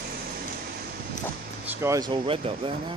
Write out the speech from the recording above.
Sky's all red up there now.